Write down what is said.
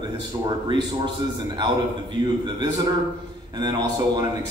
The historic resources and out of the view of the visitor, and then also on an